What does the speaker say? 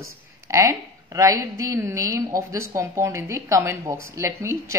And write the name of this compound in the comment box. Let me check.